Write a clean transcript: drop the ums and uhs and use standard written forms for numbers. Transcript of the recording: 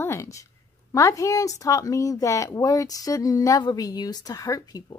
Lunch. My parents taught me that words should never be used to hurt people.